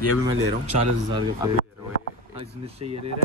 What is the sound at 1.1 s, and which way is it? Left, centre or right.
Speech, centre.